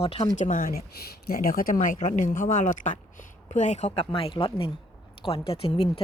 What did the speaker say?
Autumn จะมาเนี่ยเดี๋ยวเขาจะมาอีกล็อตหนึ่งเพราะว่าเราตัดเพื่อให้เขากลับมาอีกล็อตหนึ่งก่อนจะถึง winter.